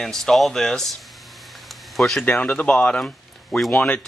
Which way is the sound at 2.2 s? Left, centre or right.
Left.